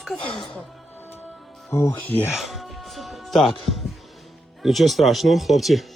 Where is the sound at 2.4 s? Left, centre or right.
Centre.